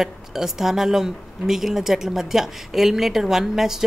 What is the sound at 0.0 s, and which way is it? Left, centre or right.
Speech, centre.